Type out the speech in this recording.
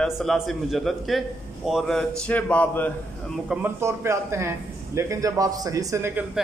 सलासी मुजर्रद के, और 6 बाब मुकम्मल तौर पे आते हैं। लेकिन जब आप सही से निकलते